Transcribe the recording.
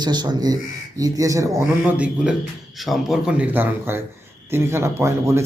সঙ্গে ইতিহাসের অনন্য দিকগুলোর সম্পর্ক নির্ধারণ করে। তিনখানা পয়েন্ট বলে।